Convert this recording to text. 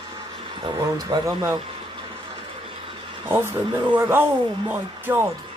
That one to Bagomel. Off the middle rope. Oh my god.